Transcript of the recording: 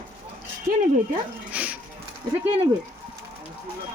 কে নেবে এটা? এটা কে নেবে?